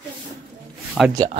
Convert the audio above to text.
ಅಜ್ಜ.